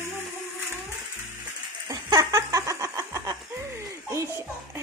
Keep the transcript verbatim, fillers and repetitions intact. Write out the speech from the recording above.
Each.